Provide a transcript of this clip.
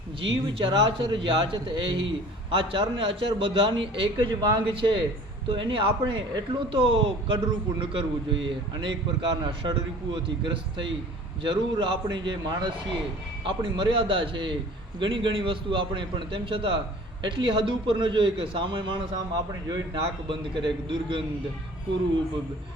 જીવ ચરાચર જાચત એહી. આ ચર ને અચર બધાની એક જ માંગ છે, તો એને આપણે એટલું તો કડરૂપું ન કરવું જોઈએ. અનેક પ્રકારના ષડરિપુઓથી ગ્રસ્ત થઈ જરૂર આપણે જે માણસ છીએ, આપણી મર્યાદા છે ઘણી ઘણી વસ્તુ આપણે, પણ તેમ છતાં એટલી હદ ઉપર ન જોઈએ કે સામે માણસ આમ આપણે જોઈ નાક બંધ કરે કે દુર્ગંધ, કુરૂપ.